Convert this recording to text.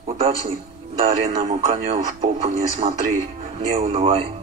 Удачник, дареному коню в попу не смотри, не унывай.